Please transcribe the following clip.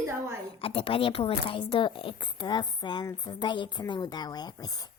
Давай. А тепер я повертаюсь до екстрасенса. Здається, не удало якось.